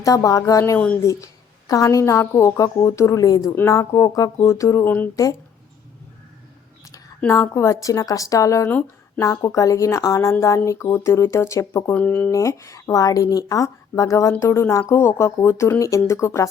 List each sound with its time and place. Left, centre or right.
0.0 s a woman's voice: left
3.2 s a woman's voice: left
3.5 s a woman's voice: left
7.3 s a woman's voice: left
11.9 s speech: centre
12.3 s a woman's voice: left